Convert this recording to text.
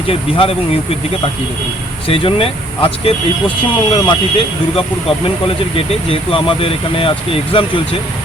নিজের বিহার এবং ইউপির দিকে তাকিয়ে দেখুন। সেই জন্যে আজকে এই পশ্চিমবঙ্গের মাটিতে দুর্গাপুর গভর্নমেন্ট কলেজের গেটে, যেহেতু আমাদের এখানে আজকে এক্সাম চলছে,